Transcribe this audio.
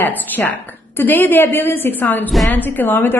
Let's check. Today they are building 620 km.